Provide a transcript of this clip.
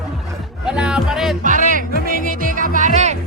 Wala pa rin, pare! Ngumingiti ka, pare!